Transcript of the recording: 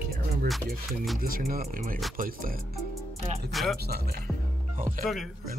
Can't remember if you actually need this or not. We might replace that. The clamp's not there. Okay. It's okay.